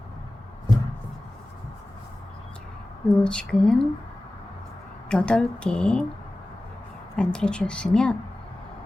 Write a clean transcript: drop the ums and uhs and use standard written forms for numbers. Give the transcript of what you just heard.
요 지금 8개 만들어 주셨으면.